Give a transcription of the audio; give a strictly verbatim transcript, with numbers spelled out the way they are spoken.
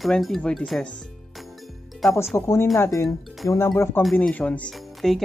twenty vertices. Tapos kukunin natin yung number of combinations taken.